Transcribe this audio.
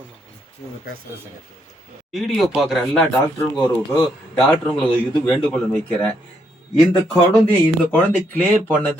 Video பார்க்குற எல்லா டாக்டருங்க ஒரு டாக்டருங்களுக்கு இது வேண்டுகோள் வைக்கிறேன். இந்த குழந்தை கிளியர் பண்ணது.